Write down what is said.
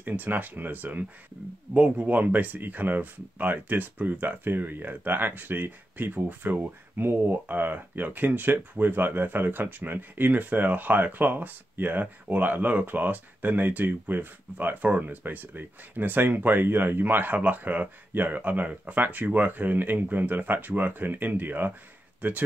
Internationalism. World War I basically kind of like disproved that theory, yeah, that actually people feel more kinship with like their fellow countrymen, even if they're a higher class, yeah, or like a lower class, than they do with like foreigners, basically. In the same way, you might have like a, I don't know, a factory worker in England and a factory worker in India. The two